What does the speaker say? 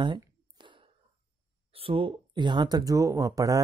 है। सो यहाँ तक जो पढ़ा।